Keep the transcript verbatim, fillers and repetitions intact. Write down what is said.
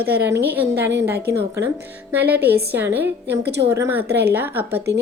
തരാണെങ്കിൽ എന്താണ് ഉണ്ടാക്കി നോക്കണം, നല്ല ടേസ്റ്റാണ്. നമുക്ക് ചോറിന് മാത്രമല്ല അപ്പത്തിന്.